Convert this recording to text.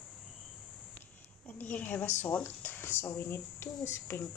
And here I have a salt, so we need to sprinkle.